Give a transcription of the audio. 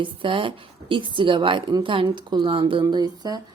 ise X GB internet kullandığında ise.